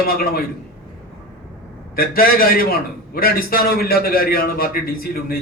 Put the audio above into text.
വ്യക്തമാക്കണമായിരുന്നു. തെറ്റായ കാര്യമാണ്, ഒരടിസ്ഥാനവുമില്ലാത്ത കാര്യമാണ് പാർട്ടി DC-യിൽ ഉന്നയിച്ചത്.